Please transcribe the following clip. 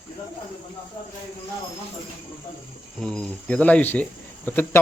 त्याचा नाही विषय फक्त.